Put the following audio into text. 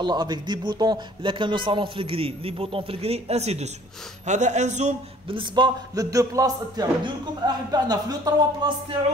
الله avec des boutons. الا كان le salon في ال gris، les boutons في ال gris، ainsi de suite. هذا un zoom بالنسبة لل deux places تاعو. ندير لكم احبائنا في le 3 places تاعو.